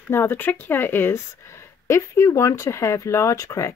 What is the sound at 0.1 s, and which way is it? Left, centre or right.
Speech, left.